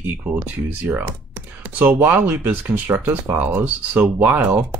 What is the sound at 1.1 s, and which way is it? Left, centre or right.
Computer keyboard, right.